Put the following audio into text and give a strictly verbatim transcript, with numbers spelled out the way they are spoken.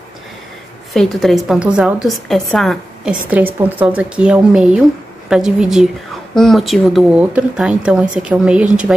Feito três pontos altos, essa, esses três pontos altos aqui é o meio, pra dividir um motivo do outro, tá? Então, esse aqui é o meio, a gente vai